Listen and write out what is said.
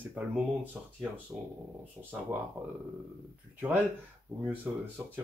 C'est pas le moment de sortir son savoir culturel, vaut mieux sortir.